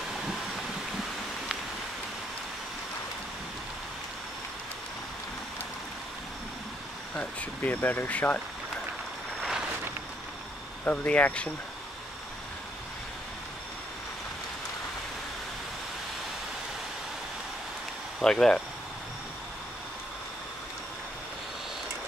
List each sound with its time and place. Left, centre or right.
7.2 s speech: left
10.8 s speech: left
18.2 s speech: centre